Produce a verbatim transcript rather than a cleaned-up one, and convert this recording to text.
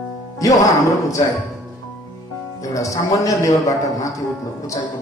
यो हो हाम्रो उचाइ, एउटा सामान्य लेभलबाट माथि उठ्नु उचाइको।